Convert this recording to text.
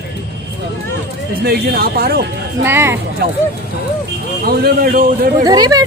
इसमें एक दिन आप आ रहे हो? मैं जाओ, उधर बैठो, उधर ही बैठ।